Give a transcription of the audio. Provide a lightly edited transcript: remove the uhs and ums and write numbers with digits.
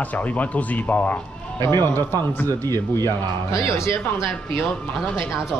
小一包都是一包啊。哎，没有，你的放置的地点不一样啊。可能有些放在，比如马上可以拿走。